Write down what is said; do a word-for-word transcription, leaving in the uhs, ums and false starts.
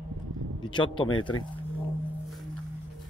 diciotto metri.